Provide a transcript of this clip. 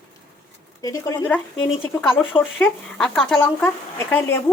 Ready করে বন্ধুরা, নিয়ে নিচ্ছি একটু কালো সর্ষে আর কাঁচা লঙ্কা, এখানে লেবু।